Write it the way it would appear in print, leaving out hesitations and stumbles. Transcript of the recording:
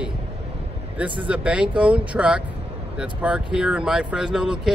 This is a bank-owned truck that's parked here in my Fresno location.